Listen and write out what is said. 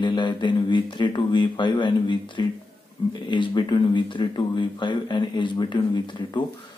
दिलेला आहे. Then V3 to V5 and V3, edge between V3 to V5 and edge between V3 to.